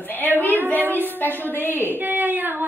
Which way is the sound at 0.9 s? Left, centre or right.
Right.